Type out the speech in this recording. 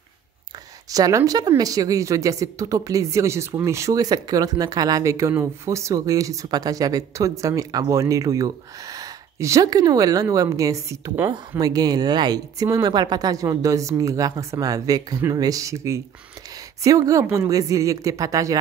Shalom, shalom mes chéris, jodi a se tout yon plezi jis pou Michou Resèt Kreyòl antre nan kay la avèk yon nouvo souri jis pou pataje avèk tout zanmi abòne nou yo. Jan ke nou wè l lan, nou wè m gen sitwon, mwen gen lay. Timoun, mwen pral pataje yon dòz mirak ansanm avèk nou mes chéris. Se yon granmoun brezilyen ki te pataje l.